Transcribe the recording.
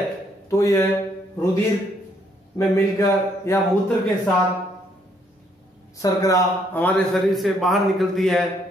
तो यह रुधिर में मिलकर या मूत्र के साथ शर्करा हमारे शरीर से बाहर निकलती है।